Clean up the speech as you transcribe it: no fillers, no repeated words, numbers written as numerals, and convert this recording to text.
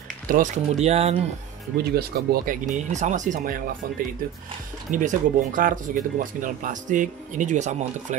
Terus kemudian gue juga suka bawa kayak gini. Ini sama sih sama yang Lafonte itu. Ini biasanya gue bongkar terus gitu gue masukin dalam plastik. Ini juga sama untuk